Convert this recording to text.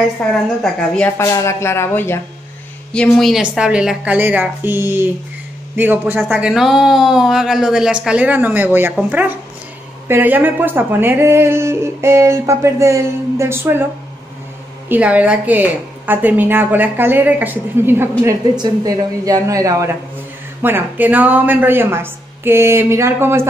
Esta grandota que había para la claraboya y es muy inestable la escalera y digo, pues hasta que no haga lo de la escalera no me voy a comprar. Pero ya me he puesto a poner el papel del suelo y la verdad que ha terminado con la escalera y casi termina con el techo entero y ya no era hora. Bueno, que no me enrollo más, que mirar cómo está.